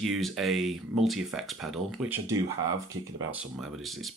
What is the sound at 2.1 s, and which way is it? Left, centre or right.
Speech, right.